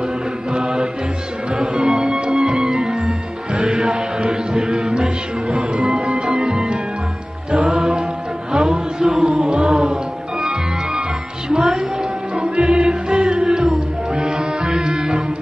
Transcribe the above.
بعد سهر هيحرز المشوار، كتار هوزوار شوي وبيفلوا.